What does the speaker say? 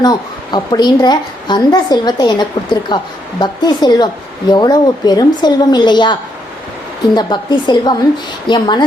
அப்படின்ற அந்த செல்வத்தை எனக்கு கொடுத்துருக்கா. பக்தி செல்வம் எவ்வளவு பெரும் செல்வம் இல்லையா? இந்த பக்தி செல்வம் என் மனசு.